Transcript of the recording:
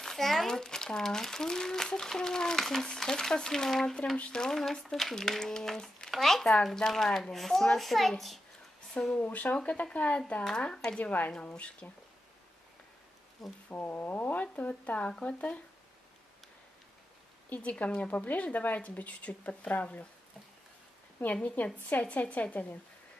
Вот так у нас открывается. Сейчас посмотрим, что у нас тут есть. Так, давай, Алина, смотри. Слушалка такая, да. Одевай наушки. Вот так вот. Иди ко мне поближе, давай я тебе чуть-чуть подправлю. Нет, нет, нет, сядь, сядь, сядь, Алин.